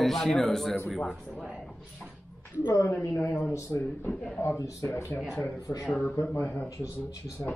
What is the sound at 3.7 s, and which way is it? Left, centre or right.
Speech, left.